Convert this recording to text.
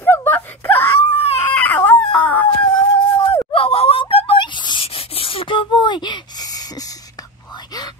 Come on. Whoa, whoa, whoa, good boy. Good boy. Good boy.